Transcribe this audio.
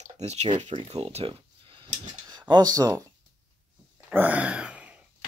This chair is pretty cool too. Also,